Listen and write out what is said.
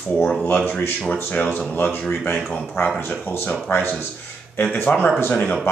For luxury short sales and luxury bank-owned properties at wholesale prices. If I'm representing a